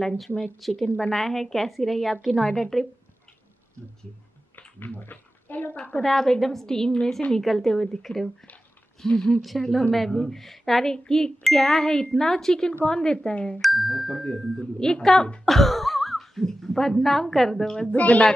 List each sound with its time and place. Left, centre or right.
0.6 s speech: centre
0.9 s speech: left
1.2 s a woman's voice: centre
4.6 s a sound: left
6.0 s a woman's voice: centre
9.0 s speech: centre
9.6 s a woman's voice: centre; by 13.6 s left
13.6 s a woman's voice: centre
17.8 s speech: left